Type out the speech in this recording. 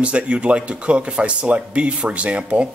That you'd like to cook. If I select beef, for example,